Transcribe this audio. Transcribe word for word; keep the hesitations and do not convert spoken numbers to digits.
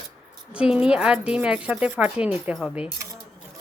চিনি আর ডিম একসাথে ফাটিয়ে নিতে হবে।